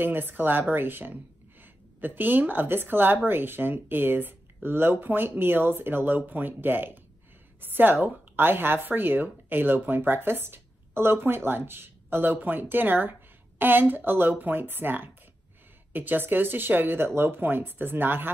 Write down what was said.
This collaboration. The theme of this collaboration is low point meals in a low point day. So I have for you a low point breakfast, a low point lunch, a low point dinner, and a low point snack. It just goes to show you that low points does not have